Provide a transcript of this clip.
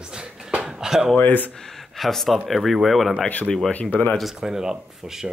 I always have stuff everywhere when I'm actually working, but then I just clean it up for show.